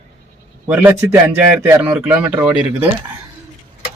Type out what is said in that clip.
1,05,200 kilometre ஓடி இருக்குது.